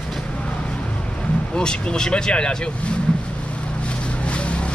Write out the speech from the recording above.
有想欲食的举手。